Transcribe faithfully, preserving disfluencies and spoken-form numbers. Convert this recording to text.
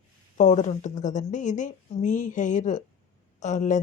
Powder ఉంటుంది కదండి, ఇది మీ హెయిర్ లెంత్.